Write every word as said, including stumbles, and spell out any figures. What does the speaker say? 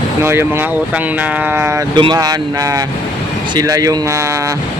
No, yung mga utang na dumaan na sila yung ah,